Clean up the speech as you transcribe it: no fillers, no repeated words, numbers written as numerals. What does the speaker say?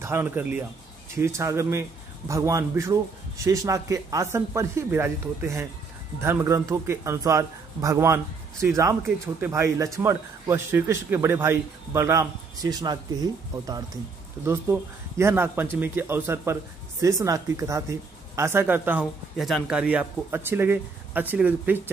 धारण कर लिया। क्षीर सागर में भगवान विष्णु शेषनाग के आसन पर ही विराजित होते हैं। धर्म ग्रंथों के अनुसार भगवान श्री राम के छोटे भाई लक्ष्मण व श्री कृष्ण के बड़े भाई बलराम शेषनाग के ही अवतार थे। तो दोस्तों, यह नागपंचमी के अवसर पर शेषनाग की कथा थी। आशा करता हूँ यह जानकारी आपको अच्छी लगे। अच्छी लगे तो प्लीज।